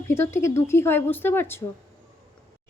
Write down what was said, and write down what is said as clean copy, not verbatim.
ভিতর থেকে দুঃখী হয়, বুঝতে পারছো?